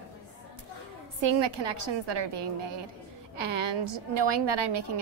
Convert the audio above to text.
Seeing the connections that are being made and knowing that I'm making